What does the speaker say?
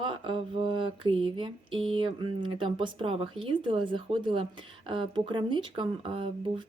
В Києві і там по справах їздила, заходила по крамничкам, був.